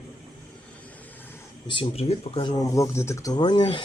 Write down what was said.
Усім привіт! Покажу вам блок детектування.